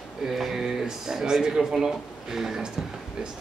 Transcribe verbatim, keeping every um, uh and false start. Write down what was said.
Eh, hay micrófono. Eh, este.